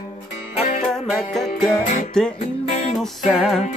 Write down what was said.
頭抱えているのさ。